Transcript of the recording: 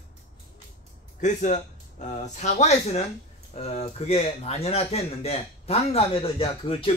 그래서 사과에서는 그게 만연화됐는데 단감에도 이제 그걸.